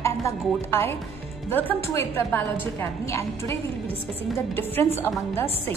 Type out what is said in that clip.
And the goat eye. Welcome to 8th Prep Biology Academy, and today we will be discussing the difference among the